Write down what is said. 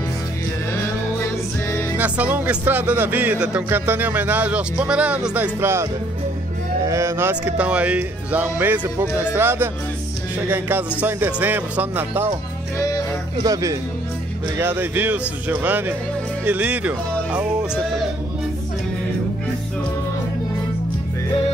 Nessa longa estrada da vida, estão cantando em homenagem aos pomeranos na estrada. É, nós que estamos aí já um mês e pouco na estrada, chegar em casa só em dezembro, só no Natal. E Davi? Obrigado aí, Wilson, Giovanni e Lírio. Aô, você tá.